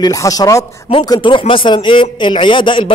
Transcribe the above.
للحشرات، ممكن تروح مثلا إيه العيادة.